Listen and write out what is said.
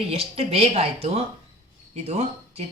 ಎಷ್ಟು ಬೇಗ ಆಯಿತು ಇದು.